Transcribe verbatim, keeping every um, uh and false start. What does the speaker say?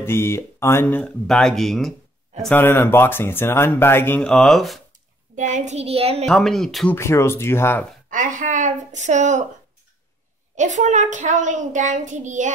The unbagging. It's not an unboxing, it's an unbagging of Dan T D M. How many Tube Heroes do you have? I have, so if we're not counting Dan T D M,